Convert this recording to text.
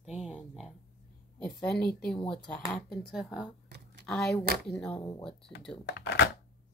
That if anything were to happen to her, I wouldn't know what to do.